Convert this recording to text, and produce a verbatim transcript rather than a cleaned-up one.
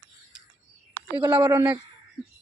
এগুলো আবার অনেক।